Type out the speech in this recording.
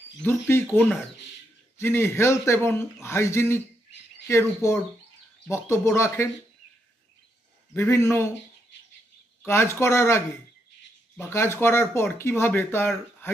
দ্রুতি কোনার, যিনি হেলথ এবং হাইজিনিকের উপর বক্তব্য রাখেন। বিভিন্ন কাজ করার আগে বা কাজ করার পর কিভাবে তার।